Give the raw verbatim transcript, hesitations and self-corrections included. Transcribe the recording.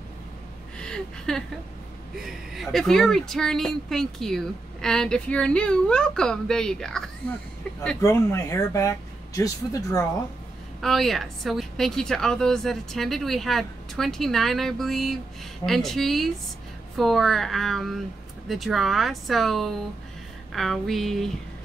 If you're returning, thank you. And if you're new, welcome. There you go. I've grown my hair back just for the draw. Oh yeah, so we thank you to all those that attended. We had twenty-nine, I believe, entries for um, the draw. So uh, we